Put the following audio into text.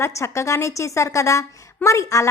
చక్కగానే చేశారు కదా. మరి అలా.